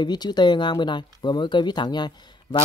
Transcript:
Vít chữ T ngang bên này, vừa mới cây vít thẳng nha. Và.